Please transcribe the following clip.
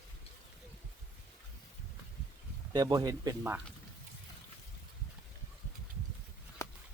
แต่บ่เห็นเป็นหมาก